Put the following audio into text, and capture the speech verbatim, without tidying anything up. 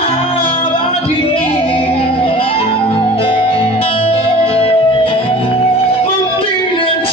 Abadi. Membina.